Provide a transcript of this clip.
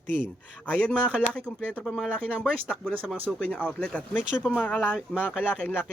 Ayan mga kalaki, kompleto pa mga lucky numbers. Takbo na sa mga suki niyong outlet at make sure po mga kalaki ang lucky